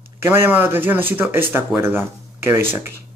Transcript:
Que me ha llamado la atención ha sido esta cuerda que veis aquí.